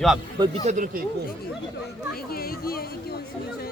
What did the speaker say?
야, 그 밑에도 이렇게 있고. 애기 애기 애기 원숭이.